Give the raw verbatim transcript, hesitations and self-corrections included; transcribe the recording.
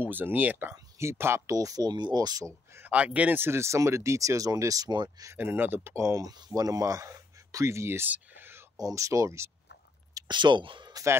Was a nieta. He popped off for me also. I get into the, some of the details on this one in another um one of my previous um stories. So fast.